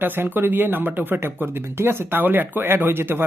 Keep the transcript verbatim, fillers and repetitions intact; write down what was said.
Send করে দিয়ে নাম্বারটা উপরে ট্যাপ করে দিবেন, ঠিক আছে? তাহলে অ্যাড অ্যাড হয়ে যেতে পারবে।